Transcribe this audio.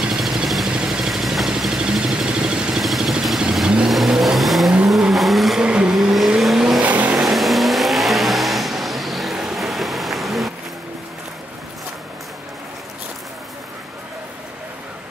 (no speech)